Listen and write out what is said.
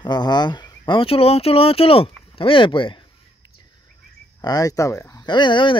Ajá. Vamos, chulo, vamos, chulo, vamos, chulo. Camine, pues. Ahí está, vea. Camine, camine.